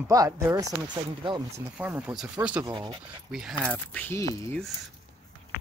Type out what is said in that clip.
But there are some exciting developments in the farm report. So first of all, we have peas.